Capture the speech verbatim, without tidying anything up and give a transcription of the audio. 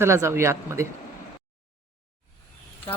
चला जाऊया आतमध्ये.